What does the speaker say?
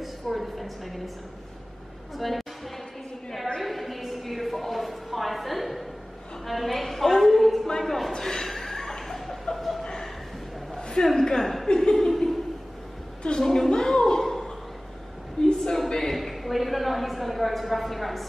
For a defense mechanism. So his name is Gary, and he's a beautiful olive python. Now the name python Oh my god. Femke. Dat is niet normaal. He's so big. Believe it or not, he's going to grow to roughly around